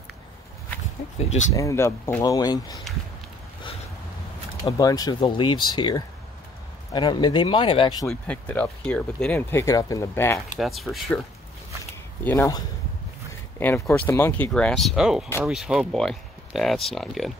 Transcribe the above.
I think they just ended up blowing a bunch of the leaves here. I don't, they might have actually picked it up here, but they didn't pick it up in the back, that's for sure. You know? And of course the monkey grass. Oh, are we, oh boy, that's not good.